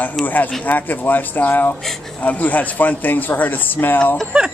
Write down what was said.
Who has an active lifestyle, who has fun things for her to smell.